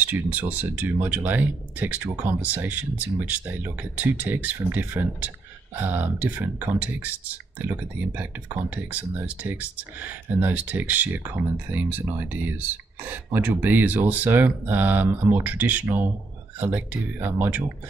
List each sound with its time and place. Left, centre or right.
0.0 s speech: right